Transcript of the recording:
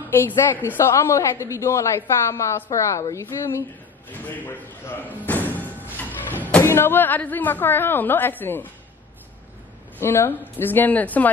Exactly. So I'm going to have to be doing like 5 miles per hour. You feel me? Well, you know what? I just leave my car at home. No accident. You know, just getting somebody.